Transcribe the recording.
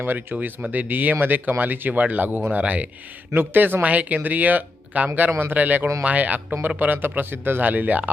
जानेवारी 24मध्ये DAमध्ये कमालीची वाढ लागू होणार आहे. नुकतेच माहे केंद्रीय कामगार मंत्रालयाकडून माहे ऑक्टोबरपर्यंत प्रसिद्ध झालेल्या.